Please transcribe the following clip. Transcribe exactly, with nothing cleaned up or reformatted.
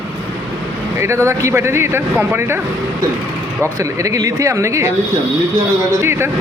এটা দাদা কি ব্যাটারি এটা কোম্পানিটা? রকসেল। এটা কি লিথিয়াম নাকি? হ্যাঁ, লিথিয়াম, লিথিয়ামের ব্যাটারি। এটা।